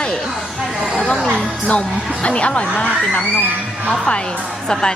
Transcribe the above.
แล้วก็มีนม อันนี้อร่อยมากเป็นน้ำนมหม้อไฟสไตล์